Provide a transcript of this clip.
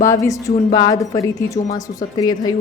22 જૂન બાદ ફરીથી ચોમાસું સક્રિય થયું.